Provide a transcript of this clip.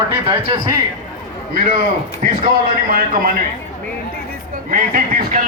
కాబట్టి దయచేసి మీరు తీసుకోవాలని మా యొక్క మనవి. మీ ఇంటికి తీసుకెళ్ళి.